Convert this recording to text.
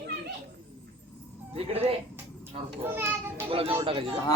इकडे दे. गुलाबजामुन टाकायचे.